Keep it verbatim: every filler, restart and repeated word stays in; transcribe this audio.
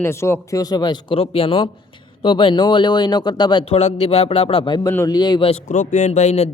શોખ થયો છે ભાઈ સ્કોર્પિયાનો. તો ભાઈ નવો લેવો એનો કરતાં ભાઈ થોડાક દી ભાઈ આપણે આપણા ભાઈબંધનો લઈ આવી ભાઈ સ્કોર્પિયો ભાઈને.